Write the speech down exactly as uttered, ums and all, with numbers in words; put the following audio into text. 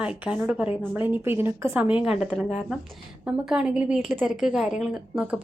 ഇക്കാനോട് പറയും, നമ്മളിനിയിപ്പോൾ ഇതിനൊക്കെ സമയം കണ്ടെത്തണം. കാരണം നമുക്കാണെങ്കിൽ വീട്ടിൽ തിരക്ക് കാര്യങ്ങൾ എന്നൊക്കെ.